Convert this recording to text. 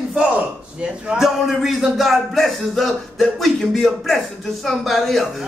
For us. That's right. The only reason God blesses us that we can be a blessing to somebody else.